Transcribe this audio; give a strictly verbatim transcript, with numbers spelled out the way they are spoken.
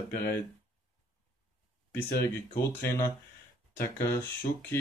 Bisherige Co-Trainer Takayuki.